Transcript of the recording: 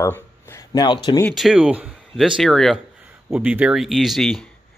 Now, to me too, this area would be very easy.